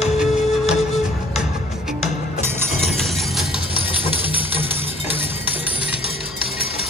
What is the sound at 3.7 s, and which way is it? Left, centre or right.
Music, centre.